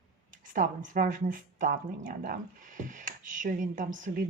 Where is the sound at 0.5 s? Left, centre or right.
Right.